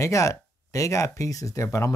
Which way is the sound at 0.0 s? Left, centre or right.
Left.